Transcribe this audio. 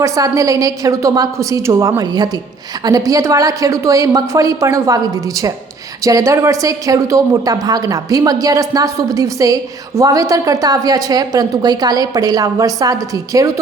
વરસાદને લઈને ખેડૂતોમાં ખુશી જોવા મળી હતી અને પિયતવાળા ખેડૂતોએ મગફળી પણ વાવી દીધી છે. જ્યારે દર વર્ષે ખેડૂતો મોટા ભાગના ભીમ અગિયારસના શુભ દિવસે વાવેતર કરતા આવ્યા છે, પરંતુ ગઈકાલે પડેલા વરસાદથી ખેડૂતો